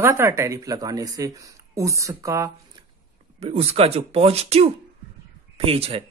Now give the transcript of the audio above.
लगातार टैरिफ लगाने से उसका जो पॉजिटिव फेज है।